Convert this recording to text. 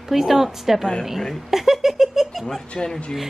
Please don't step on me. Right? Too much energy.